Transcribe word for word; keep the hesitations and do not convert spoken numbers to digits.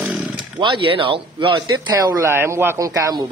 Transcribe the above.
Quá dễ nổ. Rồi tiếp theo là em qua con K mười.